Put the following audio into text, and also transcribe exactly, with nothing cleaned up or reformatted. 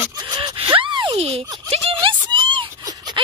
Hi! Did you miss me?